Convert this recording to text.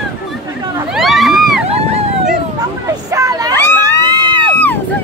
下来。